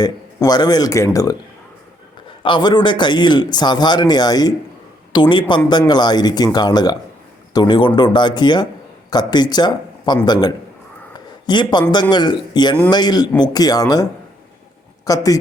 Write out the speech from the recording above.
വരവേൽക്കേണ്ടത്. അവരുടെ കയ്യിൽ സാധാരണയായി തുണിപ്പന്തങ്ങളായിരിക്കും കാണുക. തുണി കൊണ്ടുണ്ടാക്കിയ കത്തിച്ച പന്തങ്ങൾ. ഈ പന്തങ്ങൾ എണ്ണയിൽ മുക്കിയാണ്.